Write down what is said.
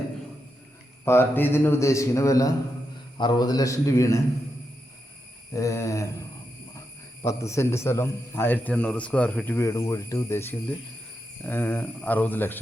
Party ഇതിന് ഉദ്ദേശിക്കുന്ന വില 60 ലക്ഷം രൂപയാണ്. 10 സെൻറ്റ് സ്ഥലം, 1800 സ്ക്വയർ ഫീറ്റ് വീടും കൂടിയിട്ട് ഉദ്ദേശിക്കുന്നത് 60 ലക്ഷം.